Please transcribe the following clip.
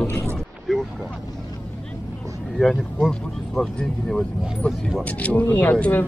Девушка, я ни в коем случае с вас деньги не возьму. Спасибо. Нет.